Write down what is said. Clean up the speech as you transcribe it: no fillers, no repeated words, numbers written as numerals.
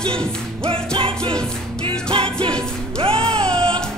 West Texas, East Texas,